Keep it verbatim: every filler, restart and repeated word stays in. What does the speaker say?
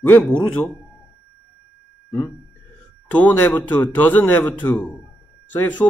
왜 모르죠? 응? Don't have to, doesn't have to. 선생님 수업.